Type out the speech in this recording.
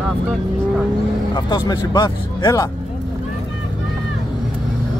Αυτό εκεί ήταν. Αυτός με συμπάθησε. Έλα.